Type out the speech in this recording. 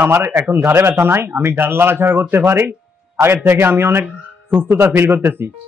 আমার এখন ঘাড়ে ব্যথা নাই, আমি ঘাড় লাড়াচাড়া করতে পারি, আগের থেকে আমি অনেক সুস্থতা ফিল করতেছি।